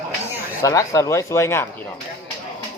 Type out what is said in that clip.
สลักสลวยสวยงามพี่น้อง